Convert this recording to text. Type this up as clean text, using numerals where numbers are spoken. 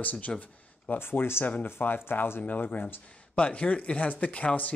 Dosage of about 47 to 5,000 milligrams. But here it has the calcium.